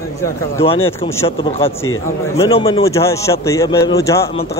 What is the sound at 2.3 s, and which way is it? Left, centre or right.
A man's voice, centre.